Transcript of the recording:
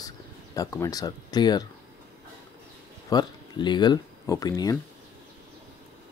Documents are clear for legal opinion.